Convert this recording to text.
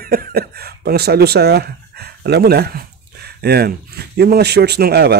Pangsalo sa, alam mo na. Ayan. Yung mga shorts nung araw,